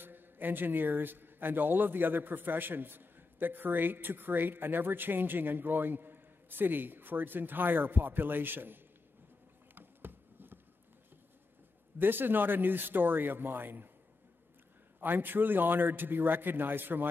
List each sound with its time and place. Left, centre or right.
0.0 s a man's voice: right
9.8 s a sound: right
12.0 s a man's voice: right
15.0 s a man's voice: right